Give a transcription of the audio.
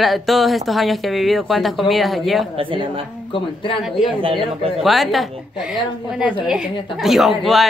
Todos estos años que he vivido, ¿cuántas comidas lleva? Como entrando, ¿Cuántas? Dios, guarde.